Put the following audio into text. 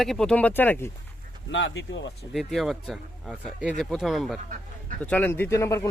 কি প্রথম বাচ্চা নাকি? না, দ্বিতীয় বাচ্চা। দ্বিতীয় বাচ্চা। আচ্ছা, এই যে প্রথম নাম্বার। তো চলেন দ্বিতীয় নাম্বার।